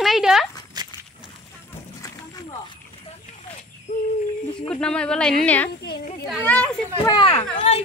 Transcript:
नायदो बिस्कुट ना मायबा लायनो होननाया।